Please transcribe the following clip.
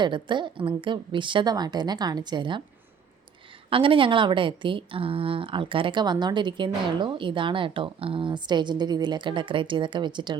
എടുത്ത് നിങ്ങൾക്ക് വിശദമായിട്ട് തന്നെ കാണിച്ചു തരാം. അങ്ങനെ ഞങ്ങൾ അവിടെ എത്തി. ആൾക്കാരൊക്കെ വന്നുകൊണ്ടിരിക്കുന്നേ ഉള്ളൂ. ഇതാണ് കേട്ടോ സ്റ്റേജിന്റെ രീതിയിലൊക്കെ ഡെക്കറേറ്റ് ചെയ്തൊക്കെ വെച്ചിട്ടുള്ളത്.